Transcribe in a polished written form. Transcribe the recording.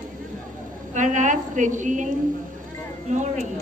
Paras Regine Nori.